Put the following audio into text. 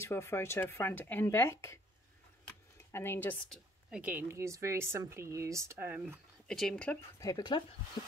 To a photo front and back, and then just again use very simply used a gem clip, paper clip.